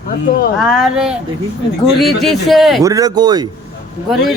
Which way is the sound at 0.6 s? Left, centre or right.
Centre.